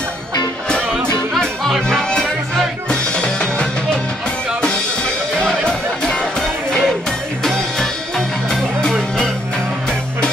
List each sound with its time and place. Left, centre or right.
1.9 s music: centre
5.7 s music: centre
6.8 s music: centre